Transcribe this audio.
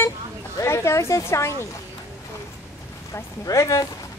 My toes are shiny. Raven.